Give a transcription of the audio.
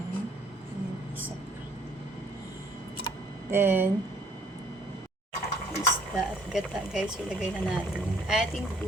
Ayan, isa pa. Then, isda at gata, guys, ilagay na natin yung ating